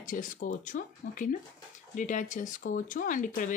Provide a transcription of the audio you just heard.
చేసుకోవచ్చు, ఓకేనా? డిటాచ్ చేసుకోవచ్చు. అండ్ ఇక్కడ.